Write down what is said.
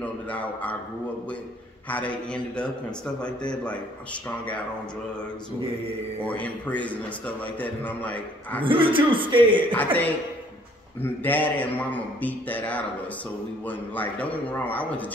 That I grew up with, how they ended up and stuff like that, like strung out on drugs or in prison and stuff like that. And I'm like, we were too scared. I think Dad and Mama beat that out of us, so we wasn't like, don't get me wrong, I went to